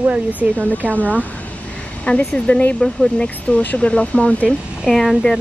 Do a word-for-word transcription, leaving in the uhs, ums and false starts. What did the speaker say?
Well you see it on the camera. And this is the neighborhood next to Sugarloaf Mountain, and they're